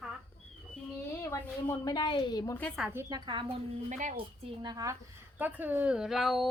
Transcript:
ทีนี้วันนี้มนไม่ได้มนแค่สาธิตนะคะ มนไม่ได้อบจริงนะคะ ก็คือเรา